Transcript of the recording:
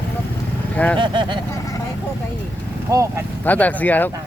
ครับ ไปโคกไปอีก โคกอัน ผาตากเสียครับ